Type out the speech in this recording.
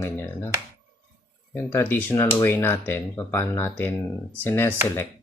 Ganyan, ano? Yung traditional way natin, paano natin sineselect.